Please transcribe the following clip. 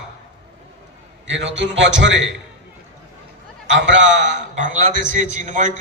যে নতুন বছরে আমরা বাংলাদেশে চিন্ময়।